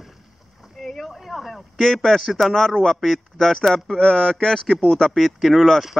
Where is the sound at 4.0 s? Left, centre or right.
Centre.